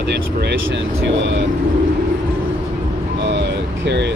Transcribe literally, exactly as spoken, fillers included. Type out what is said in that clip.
The inspiration to uh, uh, carry.